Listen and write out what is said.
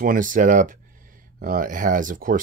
One is set up. It has, of course,